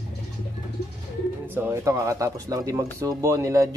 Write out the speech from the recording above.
So ito, kakatapos lang din magsubo nila.